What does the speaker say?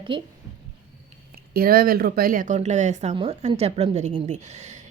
20,000 రూపాయలు అకౌంట్లో వేస్తాము అని చెప్పడం జరిగింది.